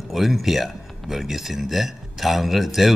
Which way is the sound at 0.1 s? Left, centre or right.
Centre.